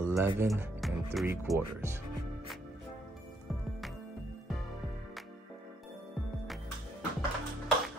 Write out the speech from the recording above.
11 3/4.